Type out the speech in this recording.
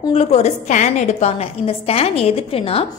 உங்களுக்கு ஒரு ஸ்கேன் எடுப்பாங்க. இந்த ஸ்கேன் எதுக்குன்னா,